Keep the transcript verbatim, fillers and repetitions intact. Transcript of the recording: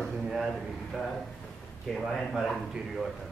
Oportunidad de visitar, que vayan para el interior también.